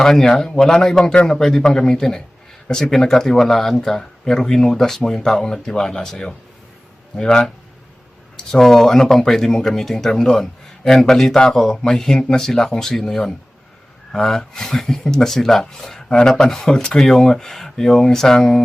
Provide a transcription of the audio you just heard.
Kanya, wala nang ibang term na pwede pang gamitin eh. Kasi pinagkatiwalaan ka, pero hinudas mo yung taong nagtiwala sa'yo. Di ba? So, ano pang pwede mong gamitin term doon? And balita ko, may hint na sila kung sino yon. Ha? May hint na sila. Napanood ko yung isang